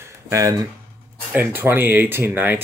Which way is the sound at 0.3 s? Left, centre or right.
Right.